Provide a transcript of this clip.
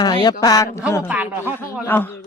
อย่าปาก เฮาบ่ปากดอก เฮา เอา